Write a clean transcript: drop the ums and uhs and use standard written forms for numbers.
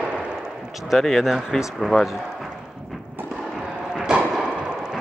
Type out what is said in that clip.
4-1 Chris prowadzi.